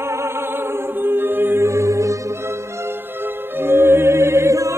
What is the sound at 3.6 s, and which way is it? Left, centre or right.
Music, right.